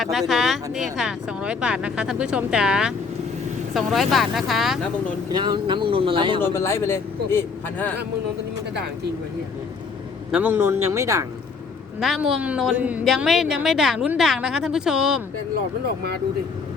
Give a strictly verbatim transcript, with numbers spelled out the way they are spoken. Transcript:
นะคะ นี่ค่ะสองร้อยบาทนะคะท่านผู้ชมจ๋าสองร้อยบาทนะคะ น้ำเมืองนนท์ พี่น้ำน้ำเมืองนนท์มาไล น้ำเมืองนนท์มันไล่ไปเลยพี่พันห้า หน้าเมืองนนท์ตอนนี้มันจะด่างจริงวะเฮีย น้ำเมืองนนท์ยังไม่ด่าง ณเมืองนนท์ยังไม่ยังไม่ด่างรุ่นด่างนะคะท่านผู้ชม แต่หลอดมันออกมาดูดิ